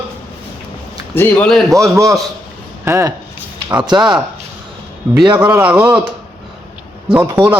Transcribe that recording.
জি বলেন। বস বস। হ্যাঁ। আচ্ছা, বিয়া করার আগত যখন ফোন।